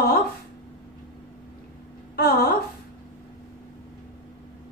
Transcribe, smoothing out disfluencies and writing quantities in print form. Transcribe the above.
Off, off.